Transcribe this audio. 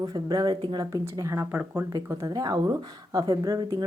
February ತಿಂಗಳ ಪಿಂಚಣಿ ಹಣ ಪಡ್ಕೊಳ್ಬೇಕು ಅಂತಂದರೆ ಅವರು ಫೆಬ್ರವರಿ ತಿಂಗಳ.